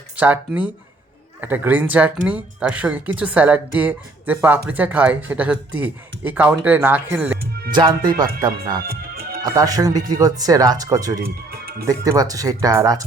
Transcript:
চাটনি, একটা গ্রিন চাটনি, তার সঙ্গে কিছু স্যালাড দিয়ে যে পাপড়ি চাট হয় সেটা সত্যি এই কাউন্টারে না খেললে জানতেই পারতাম না। আর তার সঙ্গে বিক্রি করছে রাজকচুরি, দেখতে পাচ্ছ সেটা রাজ।